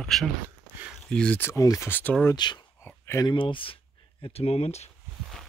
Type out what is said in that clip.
We use it only for storage or animals at the moment.